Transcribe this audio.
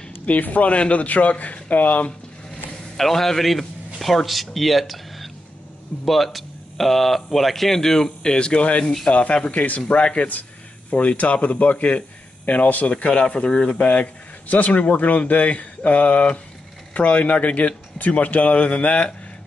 The front end of the truck, I don't have any of the parts yet, but what I can do is go ahead and fabricate some brackets for the top of the bucket and also the cutout for the rear of the bag. So that's what we're working on today. Probably not going to get too much done other than that.